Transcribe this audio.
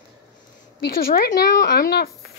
Because right now, I'm not